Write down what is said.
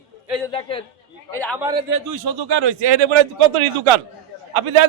এই যে দেখেন, এই আমার যে 200 দোকান হয়েছে, এখানে মনে হয় কতটি দোকান আপনি।